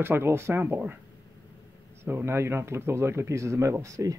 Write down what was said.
Looks like a little sound bar. So now you don't have to look at those ugly pieces of metal, see?